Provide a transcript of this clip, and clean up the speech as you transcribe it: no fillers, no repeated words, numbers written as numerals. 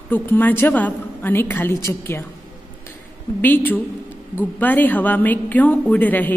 ટૂંકમાં જવાબ અને ખાલી જગ્યા. બીજું, ગુબ્બારે હવા મેં ક્યોં ઉડ રહે?